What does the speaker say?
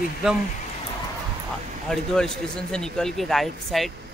एकदम हरिद्वार स्टेशन से निकल के राइट साइड।